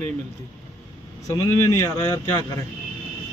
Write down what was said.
नहीं मिलती। समझ में नहीं आ रहा यार क्या करें।